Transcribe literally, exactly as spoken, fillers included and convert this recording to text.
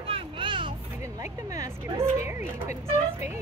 You didn't like the mask. It was scary. You couldn't see his face.